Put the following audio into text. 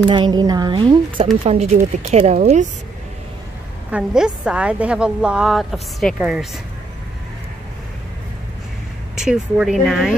$99. Something fun to do with the kiddos. On this side, they have a lot of stickers. $2.49.